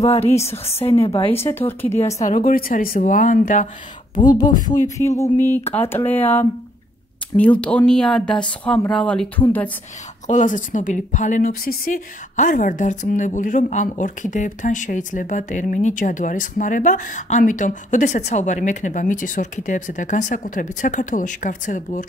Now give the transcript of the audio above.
ჯადვარის ხსენება ისეთ ორქიდეასთან, როგორიც არის ვანდა, ბულბოფილუმი, კატლეა, მილტონია და სხვა მრავალი, თუნდაც ყველაზე ცნობილი ფალენოფსისი, არ ვარ დარწმუნებული, რომ ამ ორქიდეებთან შეიძლება ტერმინი ჯადვარის ხმარება. ამიტომ, როდესაც საუბარი მექნება მიწის ორქიდეებზე და განსაკუთრებით საქართველოში გავრცელებულ.